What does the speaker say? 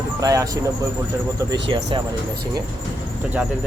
প্রায় 80-90 ভোল্টের মতো বেশি আছে আমার এই মেশিনে। তো যাদের।